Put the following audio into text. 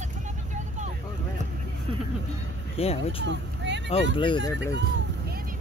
Yeah, which one? Oh, blue. They're blue.